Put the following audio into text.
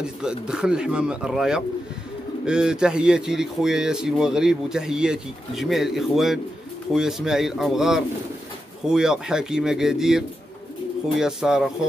تدخل الحمام الراية. تحياتي لك خويا ياسين وغريب، وتحياتي لجميع الاخوان، خويا إسماعيل امغار، خويا حكيم قدير، خويا ساره.